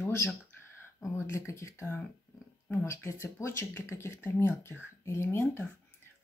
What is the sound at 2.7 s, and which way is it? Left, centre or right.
Speech, left.